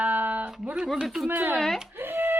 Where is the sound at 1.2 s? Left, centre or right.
Right.